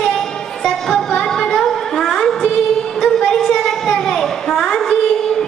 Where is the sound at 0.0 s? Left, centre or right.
Centre.